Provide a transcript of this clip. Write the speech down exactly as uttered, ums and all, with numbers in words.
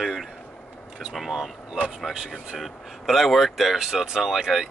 Food, because my mom loves Mexican food. But I work there, so it's not like I